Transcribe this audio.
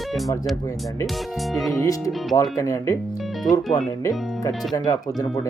15 merge అయిపోయిందండి. ఇది east balcony అండి, తూర్పు అనండి. ఖచ్చితంగా పొద్దున పూట.